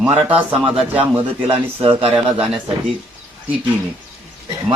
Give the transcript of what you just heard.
मराठा समाजाच्या मदतीला आणि सहकार्याला जाण्यासाठी ती टीम आहे.